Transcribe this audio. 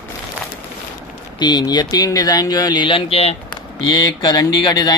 तीन, ये तीन डिज़ाइन जो है लीलन के हैं। ये एक करंडी का डिज़ाइन।